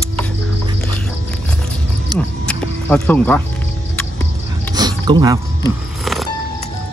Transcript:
Ớt sung có. Cúng hả? Ừ.